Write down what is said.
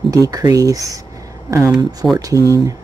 decrease 14.